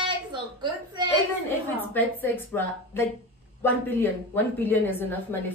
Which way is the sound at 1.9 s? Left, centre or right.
Centre.